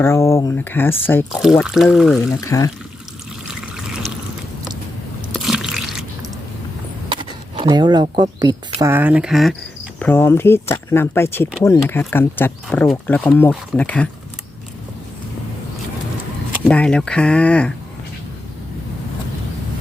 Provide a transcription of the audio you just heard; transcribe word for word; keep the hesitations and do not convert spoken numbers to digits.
รองนะคะ ใส่ขวดเลยนะคะ แล้วเราก็ปิดฝานะคะ พร้อมที่จะนำไปฉีดพ่นนะคะกำจัดปลวกแล้วก็มดนะคะ ได้แล้วค่ะ